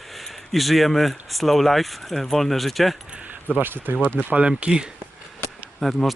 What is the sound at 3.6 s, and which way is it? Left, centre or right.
Speech, right.